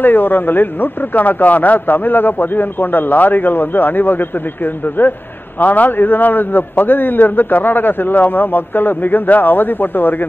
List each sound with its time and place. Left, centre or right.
0.0 s speech: left